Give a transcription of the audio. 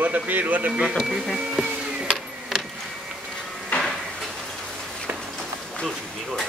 Dua tepi, dua tepi. Dua tepi. 录取皮肉。